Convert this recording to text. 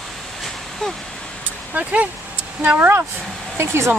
Okay, now we're off. I think he's almost.